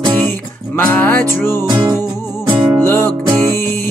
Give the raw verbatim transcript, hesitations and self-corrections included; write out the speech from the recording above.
Speak my truth, look me.